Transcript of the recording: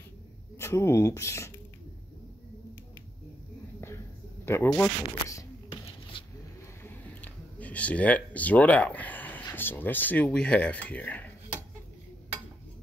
tubes that we're working with. You see that? Zeroed out. So let's see what we have here.